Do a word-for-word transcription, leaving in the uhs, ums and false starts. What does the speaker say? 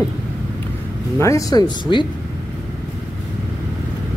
Nice and sweet.